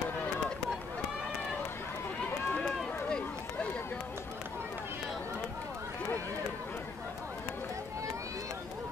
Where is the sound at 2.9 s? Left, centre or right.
Centre.